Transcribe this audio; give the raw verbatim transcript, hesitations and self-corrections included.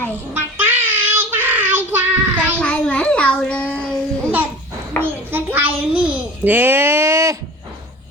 ตะกายกายกาย สกายเหมือนเราเลยแบบนี่สกายอยู่นี่ เย้